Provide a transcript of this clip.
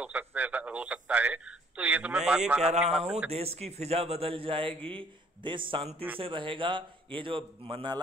हो सकता है। तो ये तो मैं ये कह रहा हूँ, देश की फिजा बदल जाएगी, देश शांति से रहेगा। ये जो मनाला।